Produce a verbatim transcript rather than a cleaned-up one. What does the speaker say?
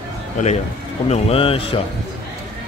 Olha aí, ó. Comer um lanche, ó.